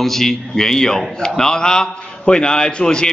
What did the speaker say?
西，原油，然后它会拿来做一些。